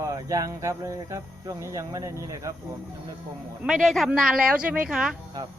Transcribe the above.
ยังครับเลยครับ ช่วงนี้ยังไม่ได้นี้เลยครับผมยังไม่ได้โปรโมท ไม่ได้ทำนานแล้วใช่ไหมคะ ครับ